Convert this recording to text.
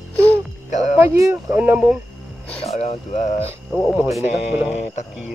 Tu kat paya kat Nambung. Kat orang tu lah. Awak rumah dia ni kan sebelah. Taki.